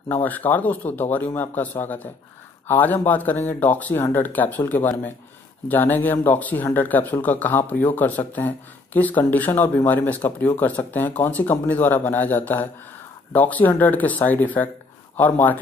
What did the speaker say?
नमस्कार दोस्तों, दवा रिव्यू में आपका स्वागत है। आज हम बात करेंगे डॉक्सी 100 कैप्सूल के बारे में। जानेंगे हम डॉक्सी 100 कैप्सूल का कहाँ प्रयोग कर सकते हैं, किस कंडीशन और बीमारी में इसका प्रयोग कर सकते हैं, कौन सी कंपनी द्वारा बनाया जाता है, डॉक्सी 100 के साइड इफेक्ट और मार्केट।